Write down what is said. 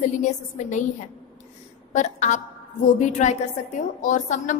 Miscellaneous उसमें नहीं है, पर आप वो भी ट्राई कर सकते हो। और सम।